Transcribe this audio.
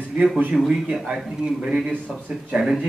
इसलिए खुशी हुई कि I think मेरे लिए सबसे चैलेंजिंग।